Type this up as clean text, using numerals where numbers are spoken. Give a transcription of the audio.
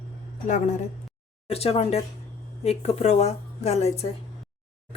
लागणार आहेत. मिक्सरच्या भांड्यात 1 कप रवा घालायचा आहे.